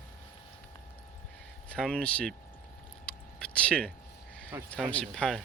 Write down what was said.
37, 38.